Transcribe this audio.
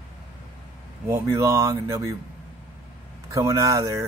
Won't be long and they'll be coming out of there.